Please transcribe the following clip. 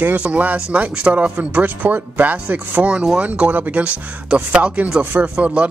Games from last night. We start off in Bridgeport. Bassick 4-1 going up against the Falcons of Fairfield.